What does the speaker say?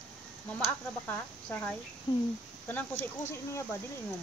Mamaak ra ba ka sahay? Kanang kusi-kusi niya ba dili mo.